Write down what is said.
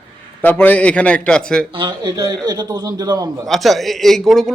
তারপরে এখানে একটা আছে। হ্যাঁ, এটা তো ওজন দিলাম আমরা। আচ্ছা, এই গরুগুলো।